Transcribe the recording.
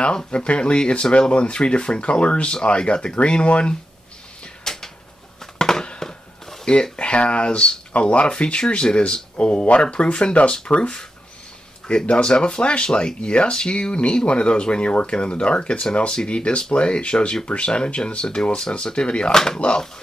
Apparently it's available in three different colors. I got the green one. It has a lot of features. It is waterproof and dustproof. It does have a flashlight. Yes, you need one of those when you're working in the dark. It's an LCD display. It shows you percentage, and it's a dual sensitivity, high and low.